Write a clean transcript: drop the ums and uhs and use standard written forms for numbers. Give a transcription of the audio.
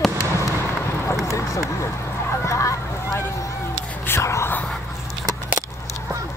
Why are you sitting so weird? I'm not. We're hiding in plain sight. Shut up.